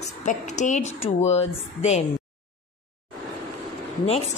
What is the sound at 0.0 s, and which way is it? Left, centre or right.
A woman's voice, left.